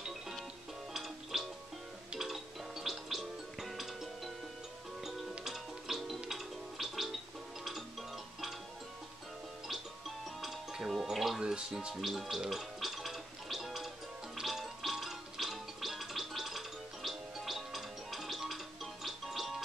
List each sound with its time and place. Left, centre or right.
0.9 s music: centre
5.4 s music: centre
9.7 s music: centre
11.3 s music: centre
11.9 s gargling: centre
14.3 s music: centre